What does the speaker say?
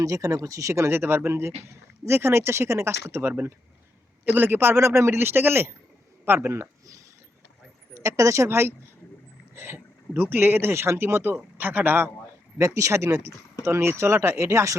যেখানে খুশি সেখানে যেতে পারবেন, যেখানে ইচ্ছা সেখানে কাজ করতে পারবেন। এগুলো কি পারবেন আপনার মিডল ইস্টে গেলে? পারবেন না। একটা দেশের ভাই ঢুকলে এদেশে শান্তি মতো থাকাটা, ব্যক্তি স্বাধীনতা নিয়ে চলাটা, এটাই আসল।